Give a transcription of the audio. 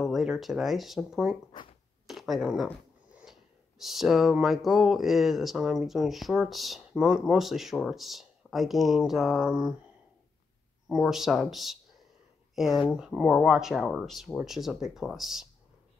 Later today, some point. I don't know. So my goal is I'm going to be doing shorts, mostly shorts. I gained more subs and more watch hours, which is a big plus.